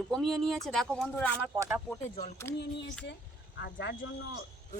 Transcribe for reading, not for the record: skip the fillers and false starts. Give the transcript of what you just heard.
কমিয়ে নিয়েছে। দেখো বন্ধুরা, আমার কটা পোটে জল কমিয়ে নিয়েছে, আর যার জন্য।